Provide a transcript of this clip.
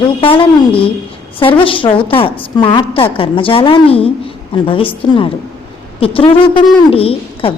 రూపాల నుండి సర్వశ్రౌత స్మార్త కర్మజాలాన్ని అనుభవిస్తున్నాడు. పితృరూపం నుండి.